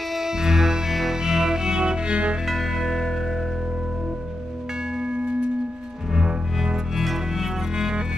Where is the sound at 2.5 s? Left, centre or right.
Centre.